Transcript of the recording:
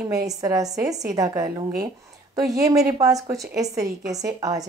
मैं इस तरह से सीधा कर लूँगी। तो ये मेरे पास कुछ इस तरीके से आ जाए।